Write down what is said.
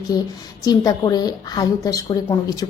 চিন্তা করে হাই হুতাশ করে কোনো কিছু।